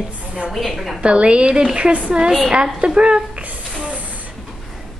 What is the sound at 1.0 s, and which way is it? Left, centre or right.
Speech, right.